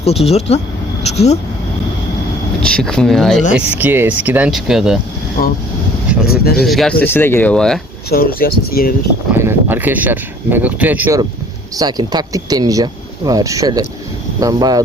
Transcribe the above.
34 lan. Çıkıyor. Çıkmıyor. Ne lan? Eskiden çıkıyordu. Aa, Şu an eskiden rüzgar sesi de geliyor baya. Şu an rüzgar sesi gelebilir. Aynen. Arkadaşlar, mega kutuyu açıyorum. Sakin, taktik deneyeceğim. Var şöyle. Ben bayağı